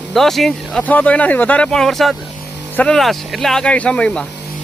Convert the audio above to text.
10 inch અથવા તો એનાથી વધારે પણ વરસાદ સરેરાશ, એટલે આગાહી સમયમાં.